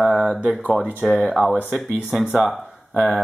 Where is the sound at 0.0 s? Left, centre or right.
Centre.